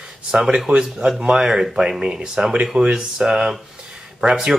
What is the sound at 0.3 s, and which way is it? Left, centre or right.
Speech, centre.